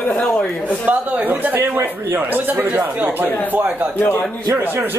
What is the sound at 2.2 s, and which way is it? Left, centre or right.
Speech, right.